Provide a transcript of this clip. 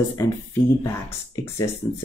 And feedbacks existences.